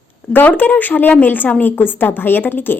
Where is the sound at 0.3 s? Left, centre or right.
Left.